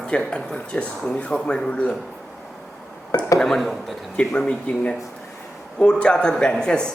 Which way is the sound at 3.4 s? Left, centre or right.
Centre.